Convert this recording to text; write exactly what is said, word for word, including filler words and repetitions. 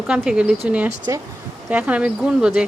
দোকান থেকে লিচু নিয়ে আসছে। তো এখন আমি গুনবো যে।